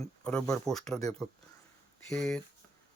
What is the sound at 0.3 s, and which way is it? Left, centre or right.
Speech, centre.